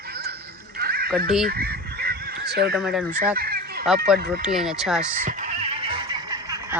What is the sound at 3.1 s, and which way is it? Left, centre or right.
Fowl, right.